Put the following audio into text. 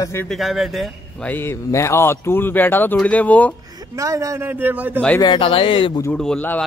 तशरीफ टिकाए बैठे हैं। भाई मैं तू बैठा था थोड़ी देर वो। नहीं नहीं नहीं दे भाई, भाई बैठा था, ये झूठ बोल रहा है।